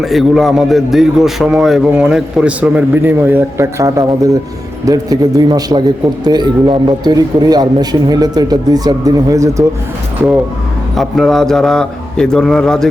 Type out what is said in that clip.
এগুলো আমাদের দীর্ঘ সময় এবং অনেক পরিশ্রমের বিনিময়ে একটা খাট আমাদের 1.5 থেকে 2 মাস লাগে করতে। এগুলো আমরা তৈরি করি, আর মেশিন হইলে তো এটা 2-4 দিন হয়ে যেত। তো আপনারা যারা এ ধরনের।